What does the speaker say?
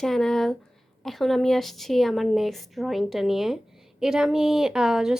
Channel. এখন আমি আসছি আমার নেক্সট ড্রয়িংটা নিয়ে। এটা আমি জাস্ট।